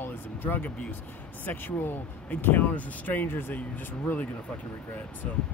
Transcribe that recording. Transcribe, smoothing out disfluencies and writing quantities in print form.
Alcoholism, drug abuse, sexual encounters with strangers that you're just really gonna fucking regret. So.